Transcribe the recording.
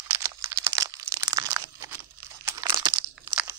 (no speech)